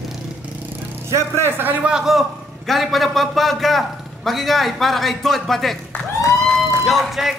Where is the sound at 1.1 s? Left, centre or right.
Right.